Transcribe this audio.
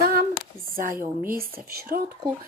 Sam zajął miejsce w środku.